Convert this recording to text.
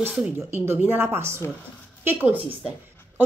Questo video, indovina la password. Che consiste?